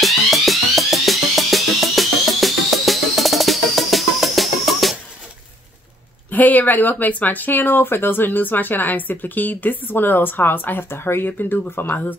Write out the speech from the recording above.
Hey everybody, welcome back to my channel. For those who are new to my channel, I'm Simply Key. This is one of those hauls I have to hurry up and do before my husband